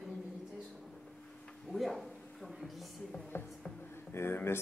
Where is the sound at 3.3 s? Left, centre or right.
Left.